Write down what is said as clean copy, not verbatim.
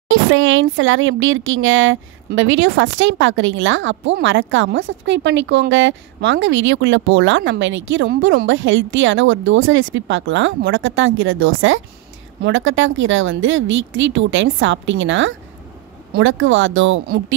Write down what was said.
Friends, எல்லோரும் எப்படி இருக்கீங்க? நம்ம video first time பார்க்குறீங்களா? அப்போது மறக்காமல் சப்ஸ்கிரைப் பண்ணிக்கோங்க. வாங்க வீடியோக்குள்ளே போகலாம். நம்ம இன்றைக்கி ரொம்ப ரொம்ப ஹெல்த்தியான ஒரு தோசை ரெசிபி பார்க்கலாம். முடக்கத்தாங்கீரை தோசை. முடக்கத்தாங்கீரை வந்து வீக்லி 2 டைம்ஸ் சாப்பிட்டிங்கன்னா முடக்குவாதம், முட்டி